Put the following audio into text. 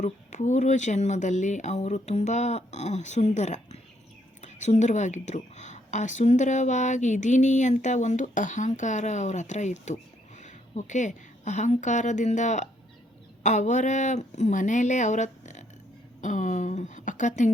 ಪೂರ್ವ ಜನ್ಮದಲ್ಲಿ ಅವರು ತುಂಬ ಸುಂದರವಾಗಿದ್ದರು. ಆ ಸುಂದರವಾಗಿ ಇದ್ದೀನಿ ಅಂತ ಒಂದು ಅಹಂಕಾರ ಅವ್ರ ಹತ್ರ ಇತ್ತು. ಓಕೆ, ಅಹಂಕಾರದಿಂದ ಅವರ ಮನೆಯಲ್ಲೇ ಅವರ ಅಕ್ಕ ತಂಗಿ.